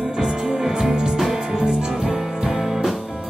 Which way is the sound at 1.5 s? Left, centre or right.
Right.